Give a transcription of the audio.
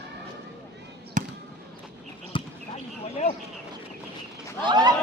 ได้อยู่สวยเร็ว